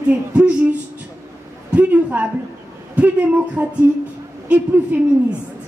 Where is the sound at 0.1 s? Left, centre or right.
Centre.